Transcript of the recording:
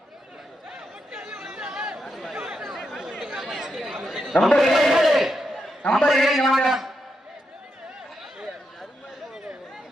Number 7, number 7 வாங்க.